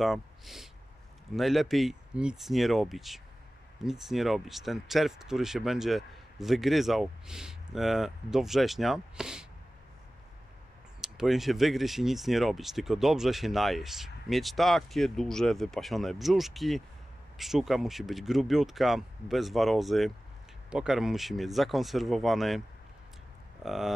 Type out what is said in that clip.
Najlepiej nic nie robić. Nic nie robić. Ten czerw, który się będzie wygryzał do września, powinien się wygryźć i nic nie robić, tylko dobrze się najeść. Mieć takie duże, wypasione brzuszki. Pszczółka musi być grubiutka, bez warozy. Pokarm musi mieć zakonserwowany.